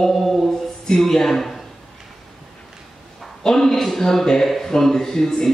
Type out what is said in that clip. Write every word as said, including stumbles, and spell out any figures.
Still young, only to come back from the fields and.